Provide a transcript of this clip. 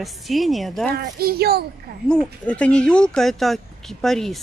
Растения, да? Да, и елка. Ну, это не елка, это кипарис.